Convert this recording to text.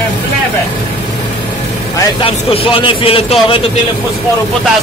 W glebę. A jak tam skoszone fioletowe, to tyle fosforu, potasu.